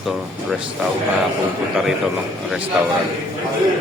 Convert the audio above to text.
To restaurant, pupunta rito mga restaurant.